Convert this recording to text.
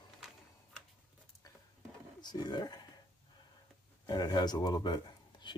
See there? And it has a little bit, she